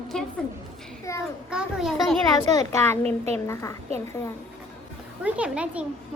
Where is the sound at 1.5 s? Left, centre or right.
Centre.